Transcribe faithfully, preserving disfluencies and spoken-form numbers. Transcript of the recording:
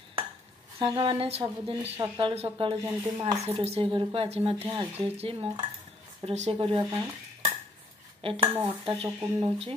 ସାଙ୍ଗମାନେ, ସବୁଦିନ ସକାଳୁ ସକାଳୁ ଯେମିତି ମୁଁ ଆସେ ରୋଷେଇ ଘରକୁ, ଆଜି ମଧ୍ୟ ଆସିଛି ମୁଁ ରୋଷେଇ କରିବା ପାଇଁ। ଏଠି ମୁଁ ଅଟା ଚକୁଡ଼ି ନେଉଛି।